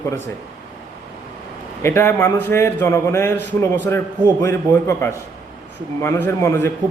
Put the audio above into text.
করেছে। এটা মানুষের, জনগণের 16 বছরের ক্ষোভের বহিঃপ্রকাশ। মানুষের মনে যে ক্ষোভ।